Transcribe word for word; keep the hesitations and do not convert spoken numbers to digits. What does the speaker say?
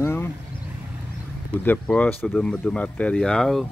O depósito do, do material.